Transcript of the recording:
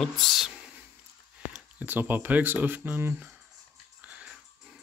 Jetzt noch ein paar Packs öffnen.